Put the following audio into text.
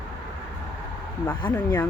많은 양.